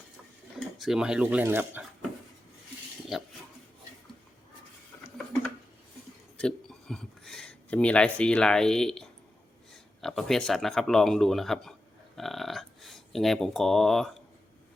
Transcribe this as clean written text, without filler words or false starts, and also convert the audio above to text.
ซื้อมาให้ลูกเล่นครับ นี่ครับ ทึบ จะมีหลายสีหลาย ประเภทสัตว์นะครับ ลองดูนะครับ ยังไงผมขอ